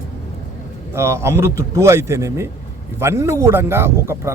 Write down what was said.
అమృత్ 2 అయితేనేమి, ఇవన్నీ కూడా ఒక.